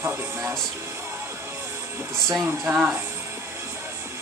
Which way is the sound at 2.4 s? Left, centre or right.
Right.